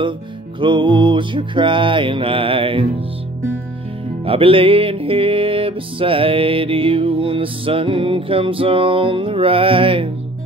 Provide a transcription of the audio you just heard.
Close your crying eyes. I'll be laying here beside you when the sun comes on the rise.